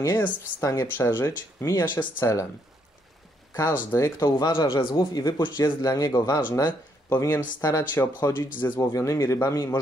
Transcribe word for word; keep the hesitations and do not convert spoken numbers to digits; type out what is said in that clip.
Nie jest w stanie przeżyć, mija się z celem. Każdy, kto uważa, że złów i wypuść jest dla niego ważne, powinien starać się obchodzić ze złowionymi rybami.